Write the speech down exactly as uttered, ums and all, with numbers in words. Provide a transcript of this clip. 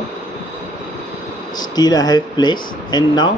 Still I have place, and now.